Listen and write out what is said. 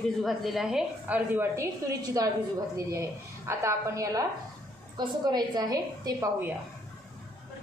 भिजू घातलेलं आहे, अर्धी वाटी तुरीची डाळ भिजू घातलेली आहे. आता आपण याला कसं करायचं आहे ते पाहूया.